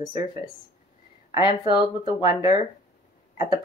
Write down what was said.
The surface. I am filled with the wonder at the